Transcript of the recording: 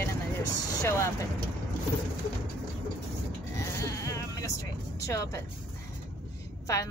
And they just show up at, I'm gonna go straight. Show up at 5 in